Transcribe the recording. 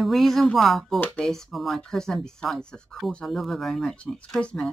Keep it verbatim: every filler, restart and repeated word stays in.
The reason why I bought this for my cousin, besides of course I love her very much and it's Christmas,